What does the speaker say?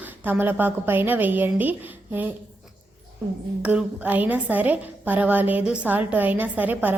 తమలపాకు పైన వెయ్యండి. అయినా సరే పర్వాలేదు, సాల్ట్ అయినా సరే.